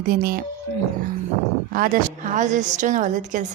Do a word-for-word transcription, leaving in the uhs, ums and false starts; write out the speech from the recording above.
ಆದಷ್ಟು ಆದಷ್ಟು ಹೊಲದ ಕೆಲಸ.